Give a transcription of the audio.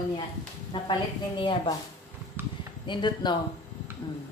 Niya, napalit ni niya ba? Nindot, no?